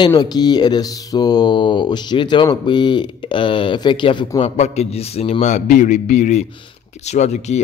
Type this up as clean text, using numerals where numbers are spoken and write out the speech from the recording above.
Lẹ́yìn náà, kí ẹ dẹ̀ sọ òṣèré tí ẹ bá mọ̀ pé ẹ fẹ́ kí a fi kún apá kejì sinimá Bíire Bíire síwájú kí.